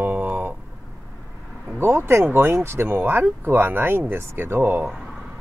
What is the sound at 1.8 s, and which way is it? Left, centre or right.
Speech, right.